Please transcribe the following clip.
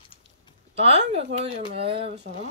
なんでこれでも大丈夫。